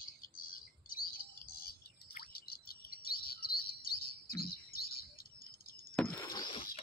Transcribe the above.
(no speech)